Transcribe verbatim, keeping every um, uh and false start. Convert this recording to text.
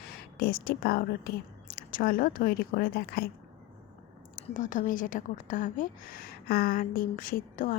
Tasty পাউরুটি। চলো তৈরি করে দেখাই। প্রথমে যেটা করতে হবে, ডিম সিদ্ধ।